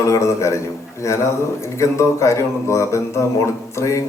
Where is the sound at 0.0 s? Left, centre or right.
Left.